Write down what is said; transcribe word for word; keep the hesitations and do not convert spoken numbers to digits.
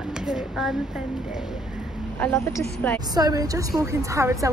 To I'm Fendi. I love a display. So we're just walking to Harrods.